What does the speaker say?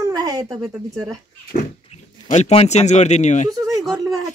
तपाईँ त बिचरा। अहिले पोइन्ट चेन्ज गरिदिने हो। सुसु चाहिँ गर्नु।